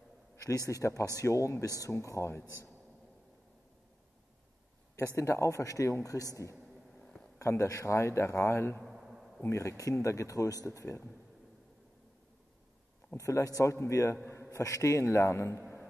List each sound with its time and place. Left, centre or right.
0.7 s speech: left
2.4 s a man's voice: right
4.9 s speech: left
6.5 s a sound: centre
7.3 s speech: left
8.8 s a sound: centre
9.4 s speech: left
13.1 s speech: left